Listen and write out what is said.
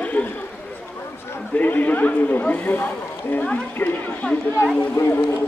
Deze zit op nummer 4 en die Kees zit op nummer 700.